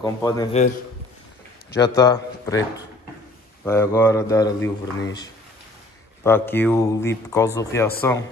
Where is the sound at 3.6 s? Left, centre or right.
Centre.